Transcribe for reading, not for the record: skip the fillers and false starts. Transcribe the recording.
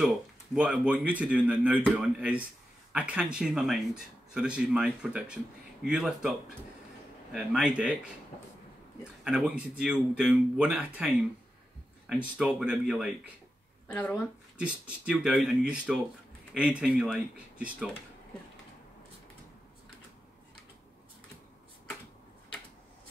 So, what I want you to do now, John, is I can't change my mind, so this is my prediction. You lift up my deck, and I want you to deal down one at a time and stop whenever you like. Whenever I want. Just deal down and you stop anytime you like. Just stop. Yeah.